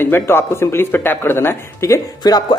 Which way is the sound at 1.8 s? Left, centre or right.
Left.